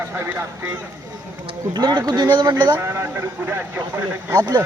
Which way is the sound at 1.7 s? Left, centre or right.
Right.